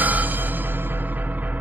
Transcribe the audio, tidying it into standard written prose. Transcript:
(no speech)